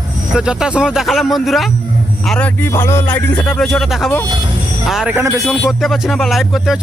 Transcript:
তো যথাসম্ভব দেখালাম বন্ধুরা, আরও একটি ভালো লাইটিং সেট রয়েছে, ওটা দেখাবো। আর এখানে বেশিক্ষণ করতে পারছি না বা লাইভ করতে পারছি।